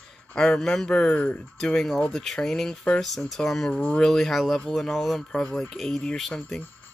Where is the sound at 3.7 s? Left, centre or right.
Centre.